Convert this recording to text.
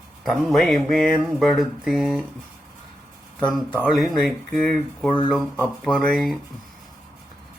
தன்மை மேம்படுத்தி தன் தாளினை கீழ் கொள்ளும் அப்பனை.